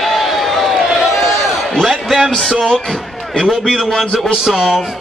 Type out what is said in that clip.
Let them sulk, and we'll be the ones that will solve.